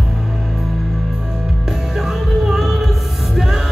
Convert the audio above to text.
Don't wanna stop.